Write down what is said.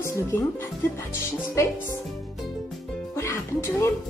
Was looking at the magician's face. What happened to him?